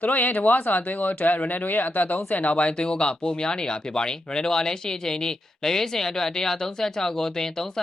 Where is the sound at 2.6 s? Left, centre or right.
Left.